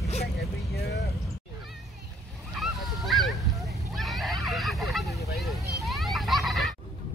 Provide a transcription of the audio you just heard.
Check every year.